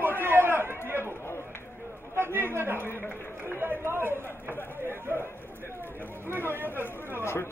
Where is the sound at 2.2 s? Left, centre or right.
Right.